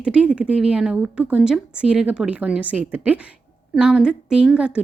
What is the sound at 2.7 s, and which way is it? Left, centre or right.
Speech, right.